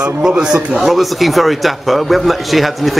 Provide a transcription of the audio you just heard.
Robert's looking very dapper. We haven't actually had anything.